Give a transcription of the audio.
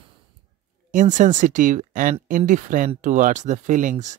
Insensitive and indifferent towards the feelings.